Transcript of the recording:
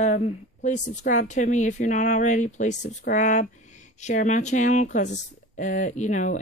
Please subscribe to me if you're not already. Please subscribe. Share my channel because, you know,